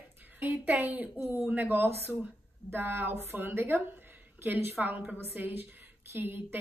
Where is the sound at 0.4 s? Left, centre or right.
Right.